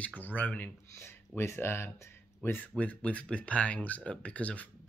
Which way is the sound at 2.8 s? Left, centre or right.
Left.